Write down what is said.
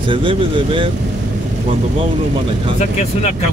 Se debe de ver cuando va uno manejando. O sea que es una.